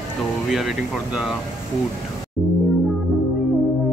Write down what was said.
तो we are waiting for the food.